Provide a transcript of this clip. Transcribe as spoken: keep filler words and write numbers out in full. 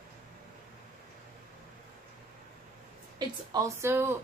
It's also